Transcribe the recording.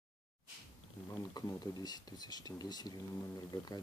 Банкнота 10 тысяч тенге, серийный номер ГК.